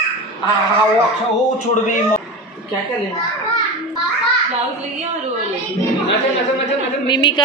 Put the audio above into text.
हाँ, वो अच्छा वो छोड़ भी। क्या क्या लेना? ब्लाउज लगी और वो लगी। मिमी का।